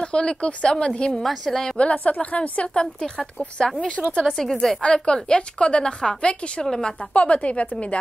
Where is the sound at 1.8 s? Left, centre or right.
Left.